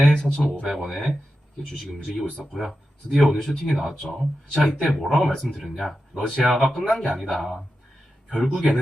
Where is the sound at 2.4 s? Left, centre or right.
Centre.